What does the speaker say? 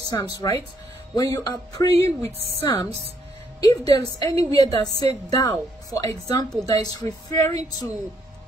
Psalms, right? When you are praying with Psalms, if there's anywhere that said thou, for example, that is referring to